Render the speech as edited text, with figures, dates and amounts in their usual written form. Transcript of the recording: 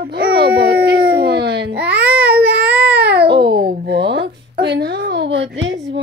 How about this one? Oh, box. And how about this one?